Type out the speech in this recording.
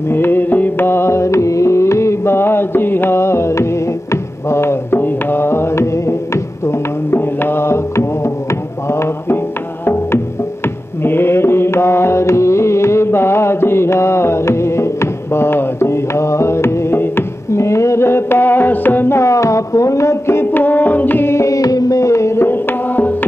मेरी बारी बाजी हारे बाजी हारे, तुम लाखों पापी। मेरी बारी बाजी हारे बाजी हारे, मेरे पास ना पुन की पूंजी, मेरे पास।